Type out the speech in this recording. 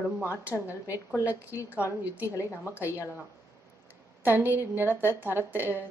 மாற்றங்கள் மேற்கொள்ள கீழ்காணும் யுத்திகளை நாம் கையாளலாம். தண்ணீரின் நிறத்தை, தரத்தை.